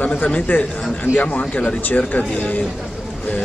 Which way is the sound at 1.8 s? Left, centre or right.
Left.